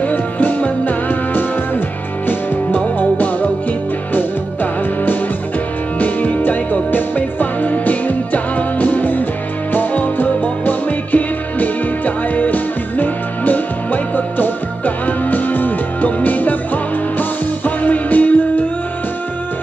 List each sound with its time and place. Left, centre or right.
0.0 s music: left
5.9 s music: left